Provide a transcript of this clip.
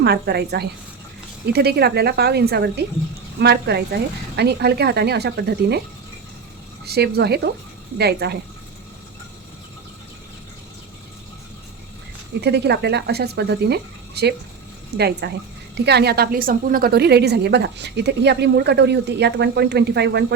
Mark करायचा आहे. इथे देखील आपल्याला पाव इंचावरती मार्क करायचा आहे आणि हलक्या हाताने अशा पद्धतीने शेप जो आहे तो द्यायचा आहे. इथे देखील आपल्याला अशाच पद्धतीने शेप द्यायचा आहे. ठीक आहे, आणि आता आपली संपूर्ण कटोरी रेडी झाली आहे. बघा, इथे ही आपली मूळ कटोरी होती, यात 1.25, 1.